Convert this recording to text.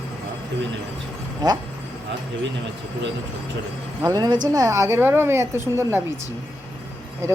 ভাত হেভি নেমেছে। হ্যাঁ, ভাত হেভি নেমেছে, পুরো একদম ঝরঝরে। ভালো নেমেছে না? আগের বারও আমি এত সুন্দর নামিয়েছি।